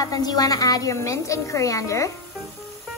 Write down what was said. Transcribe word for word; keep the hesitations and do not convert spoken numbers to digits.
Happens, you wanna add your mint and coriander.